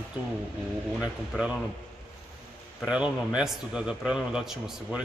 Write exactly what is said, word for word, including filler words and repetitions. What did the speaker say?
Tu u, u nekom prelomnom, prelomnom mestu da, da prelomimo da li ćemo se boriti.